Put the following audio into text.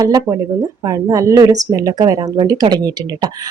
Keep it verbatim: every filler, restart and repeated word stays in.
നല്ല പോലെ ഇതൊന്ന് വഴന്ന് നല്ലൊരു സ്മെല്ലൊക്കെ വരാൻ വേണ്ടി തുടങ്ങിയിട്ടുണ്ട് കേട്ടോ.